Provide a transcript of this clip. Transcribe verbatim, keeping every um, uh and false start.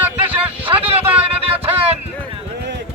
দেশের স্বাধীনতা এনে দিয়েছেন।